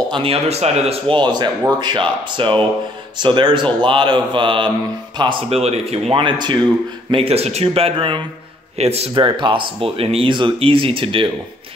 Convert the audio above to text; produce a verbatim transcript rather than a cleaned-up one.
On the other side of this wall is that workshop. So, so there's a lot of um, possibility. If you wanted to make this a two bedroom, it's very possible and easy, easy to do.